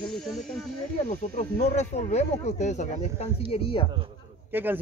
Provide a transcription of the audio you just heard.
Resolución de Cancillería. Nosotros no resolvemos que ustedes salgan, es Cancillería. ¿Qué Cancillería?